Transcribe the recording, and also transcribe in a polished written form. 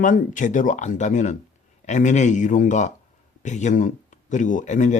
제대로 안다면은 M&A 이론과 배경 그리고 M&A.